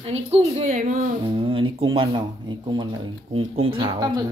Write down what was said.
อันนี้กุ้งตัวใหญ่มาก เอออันนี้กุ้งบ้านเราอันนี้กุ้งบ้านเราเองกุ้งขาว ปลาหมึก